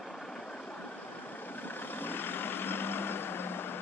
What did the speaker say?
(no speech)